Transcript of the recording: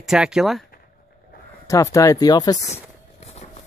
Spectacular. Tough day at the office.